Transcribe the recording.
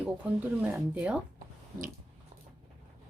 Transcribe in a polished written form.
이거 건드리면 안 돼요.